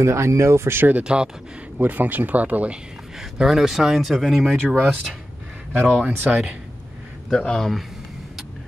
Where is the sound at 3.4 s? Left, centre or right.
Centre.